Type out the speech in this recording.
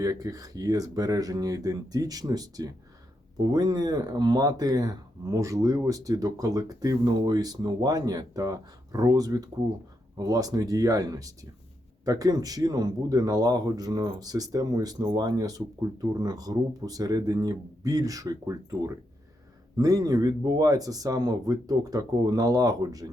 Яких є збереження ідентичності, повинні мати можливості до колективного існування та розвитку власної діяльності. Таким чином буде налагоджено систему існування субкультурних груп усередині більшої культури. Нині відбувається саме виток такого налагодження.